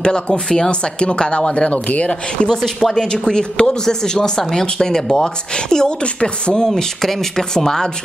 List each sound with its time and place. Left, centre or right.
0.0 s speech: centre
2.4 s speech: centre
6.8 s speech: centre